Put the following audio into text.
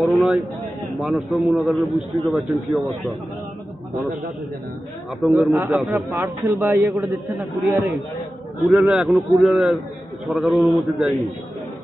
করোনায় মানুষ তো মনে করেন বুঝতেই তো পারছেন কি অবস্থা, মানুষ আতঙ্কের মধ্যে আছে। আপনারা পার্সেল বা ইয়ে করে দিচ্ছেন না কুরিয়ারে? কুরিয়ারে এখনো কুরিয়ারে সরকার অনুমতি দেয়নি।